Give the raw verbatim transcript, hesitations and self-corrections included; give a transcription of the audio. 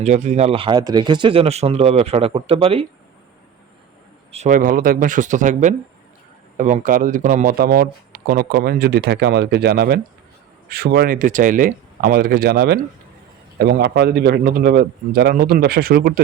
যতদিন আল্লাহ হায়াত রেখেছে যেন সুন্দরভাবে ব্যবসাটা করতে পারি। সবাই ভালো থাকবেন, সুস্থ থাকবেন এবং কারো যদি কোনো মতামত, কোনো কমেন্ট যদি থাকে আমাদেরকে জানাবেন। সুপারি নিতে চাইলে আমাদেরকে জানাবেন এবং আপনারা যদি নতুন যারা নতুন ব্যবসা শুরু করতে।